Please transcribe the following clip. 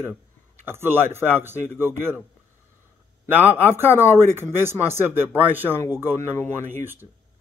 Him. I feel like the Falcons need to go get him. Now, I've kind of already convinced myself that Bryce Young will go number one in Houston.